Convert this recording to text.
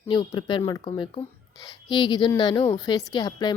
ನೀವು ಪ್ರಿಪೇರ್ ಮಾಡ್ಕೊಬೇಕು. ಹೀಗೆ ಇದನ್ನು ನಾನು ಫೇಸ್ಗೆ ಅಪ್ಲೈ.